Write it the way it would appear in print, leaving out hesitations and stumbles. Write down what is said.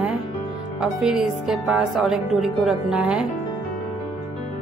है और फिर इसके पास और एक डोरी को रखना है।